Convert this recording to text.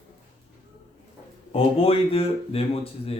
Avoid 네모 치세요.